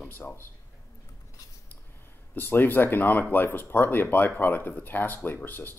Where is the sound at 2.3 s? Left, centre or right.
Left.